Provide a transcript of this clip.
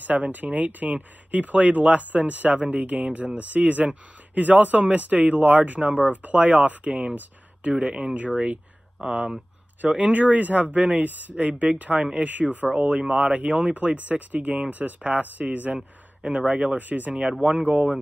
17-18, he played less than 70 games in the season. He's also missed a large number of playoff games due to injury. So injuries have been a big-time issue for Olli Maatta. He only played 60 games this past season in the regular season. He had 1 goal and